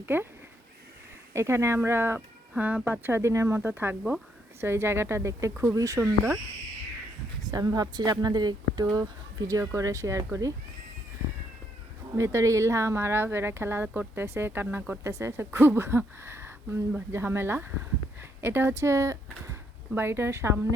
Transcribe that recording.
এখানে আমরা 5-6 দিনের মতো থাকবো। সো এই জায়গাটা দেখতে খুবই সুন্দর। আমি ভাবছি যে আপনাদের একটু ভিডিও করে শেয়ার করি। ভেতরে ইলহাম, আরাফ এরা খেলা করতেছে, কান্না করতেছে, সে খুব ঝামেলা। এটা হচ্ছে বাড়িটার সামনে।